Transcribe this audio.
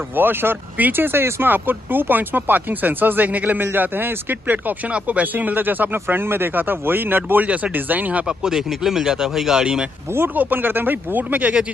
Washer. पीछे से इसमें आपको 2 पॉइंट्स में पार्किंग सेंसर्स देखने के लिए मिल जाते हैं। स्किड प्लेट का ऑप्शन आपको वैसे ही मिलता है जैसा आपने फ्रंट में देखा था, वही नट बोल्ट जैसा डिजाइन यहाँ पे आपको देखने के लिए मिल जाता है भाई गाड़ी में। बूट को ओपन करते हैं भाई, बूट में क्या क्या चीजें।